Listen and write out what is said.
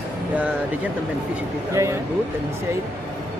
The gentleman visited our booth and he said,